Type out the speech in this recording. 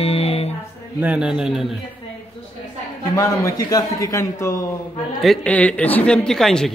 Ναι. Η μάνα μου εκεί κάθεται και κάνει το. Εσύ, Θέμη, τι κάνεις εκεί;